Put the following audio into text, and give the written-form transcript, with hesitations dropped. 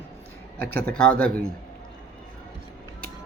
একসাথে খাওয়া দাওয়া করি।